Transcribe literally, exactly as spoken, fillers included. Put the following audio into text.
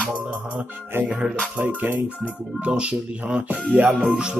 On the hunt, ain't here to play games, nigga, we gon' surely hunt. Yeah, I know you.